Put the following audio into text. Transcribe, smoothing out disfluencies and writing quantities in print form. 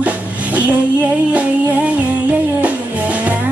Yeah.